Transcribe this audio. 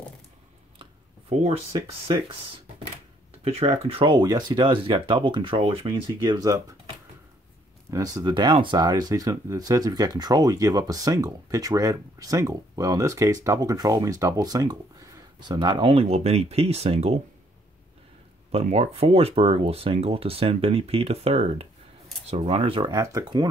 4-6-6. The pitcher have control. Yes, he does. He's got double control, which means he gives up. And this is the downside. Is it says if you've got control, you give up a single. Pitch red, single. Well, in this case, double control means double single. So not only will Benny P single, but Mark Forsberg will single to send Benny P to third. So runners are at the corner.